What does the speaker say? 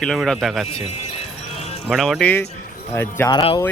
Kilometre দেখাচ্ছে। মোটামুটি যারা ওই।